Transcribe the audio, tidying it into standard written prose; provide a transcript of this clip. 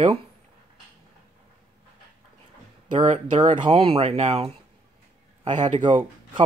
They're at home right now. I had to go.